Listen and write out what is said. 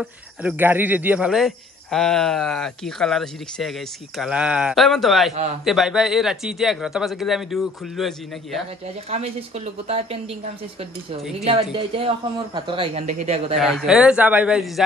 আৰু গাড়ী ৰেডি এফালে। কি কালাৰ আছে দেখিছে গাইছ, কি কালাৰ। ঐ মন্ত ভাই, তে বাই বাই। এই ৰাতি এতিয়া 11টা বাজে গ'লে আমি দুয়ো খুলিলো আজি নেকি? আজি কামেই চেচ কৰিলো, গোটাই পেণ্ডিং কাম চেচ কৰি দিছো। সেইগিলা বাদ দিয়া, এতিয়া অসমৰ ভাতৰ কাঁহীখন দেখি দিয়া গোটাই ৰাইজক। এ যা বাই বাই যা।